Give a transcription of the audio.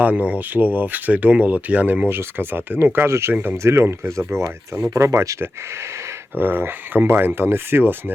Поганого слова в цей домолот я не можу сказати. Ну, кажуть, що він там зеленкою забивається. Ну, пробачте, комбайн та не силосний.